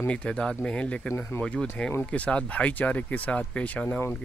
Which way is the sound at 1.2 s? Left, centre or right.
Left.